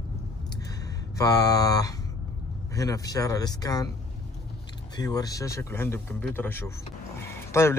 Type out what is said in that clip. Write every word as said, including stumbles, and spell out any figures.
ف هنا في شارع الإسكان في ورشة شكله عندهم كمبيوتر، أشوف. طيب.